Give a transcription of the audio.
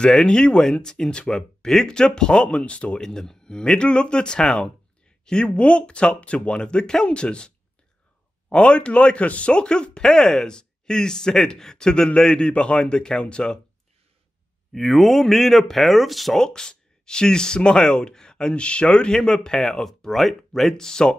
Then he went into a big department store in the middle of the town. He walked up to one of the counters. "I'd like a sock of pears," he said to the lady behind the counter. "You mean a pair of socks?" She smiled and showed him a pair of bright red socks.